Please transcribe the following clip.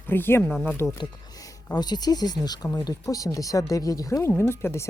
Приємна на дотик. А ось ці зі знижками йдуть по 79 гривень, мінус 50.